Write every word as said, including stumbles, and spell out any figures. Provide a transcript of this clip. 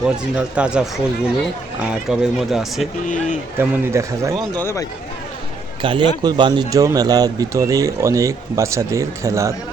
Original তাজা ফুলগুলো টবের মধ্যে আছে তেমনই দেখা যায়। কালিয়াকৈর বাণিজ্য মেলার ভিতরে অনেক বাচ্চাদের খেলার।